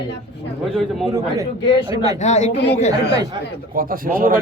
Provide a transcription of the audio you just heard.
ওই যে মোমো। হ্যাঁ, একটু মুখে। কথা শেষ।